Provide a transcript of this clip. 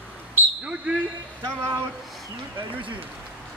UG. Time out. UG.